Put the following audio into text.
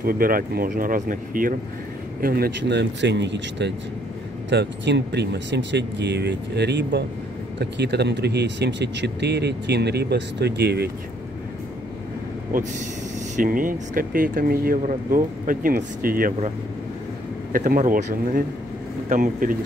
Выбирать можно разных фирм. И мы начинаем ценники читать. Так, Тин Прима 79, Риба, какие-то там другие 74, Тин Риба 109. От 7 с копейками евро до 11 евро. Это мороженое. Там впереди.